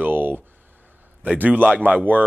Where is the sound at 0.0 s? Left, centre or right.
Right.